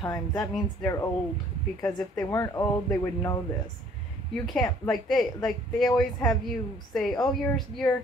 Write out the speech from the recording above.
Times. That means they're old, because if they weren't old, they would know this. You can't, like they always have you say, oh, you're